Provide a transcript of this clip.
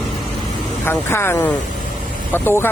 ข้างๆ ประตูครับ